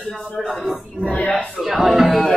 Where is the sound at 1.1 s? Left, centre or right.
Left.